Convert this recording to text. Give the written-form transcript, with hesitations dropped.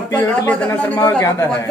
ओट ले, तन्ने शर्मा क्या था है?